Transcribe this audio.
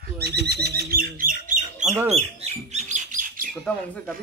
Uncle, kota mangso kabi.